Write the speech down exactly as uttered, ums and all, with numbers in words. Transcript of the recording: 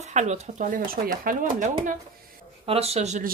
حلوة تحطوا عليها شوية حلوة ملونة، رشه.